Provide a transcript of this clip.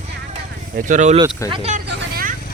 ह्याचं रवलोच काय तो.